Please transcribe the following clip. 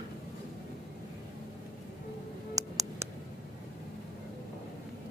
(no speech)